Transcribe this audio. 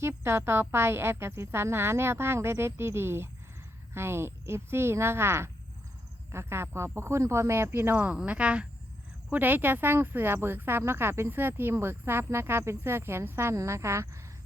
คลิปต่อๆไปแอดกสิสรรหาแนวทางเด็ดๆดีๆ ให้ FC นะคะ ก็กราบขอบพระคุณพ่อแม่พี่น้องนะคะ ผู้ใดจะสร้างเสือเบิกทรัพย์นะคะ เป็นเสื้อทีมเบิกทรัพย์นะคะ เป็นเสื้อแขนสั้นนะคะ